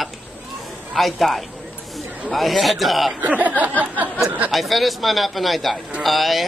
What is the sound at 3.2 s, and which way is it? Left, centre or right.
Speech, right.